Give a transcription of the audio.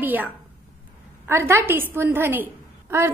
बिया, अर्धा टीस्पून धने.